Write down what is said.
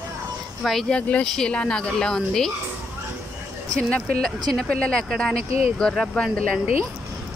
వైజాగ్లో షీలానగర్లో ఉంది. చిన్నపిల్లలు ఎక్కడానికి గుర్రపు బండులండి.